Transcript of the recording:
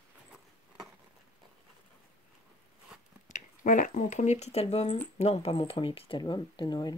Voilà, mon premier petit album. Non, pas mon premier petit album de Noël.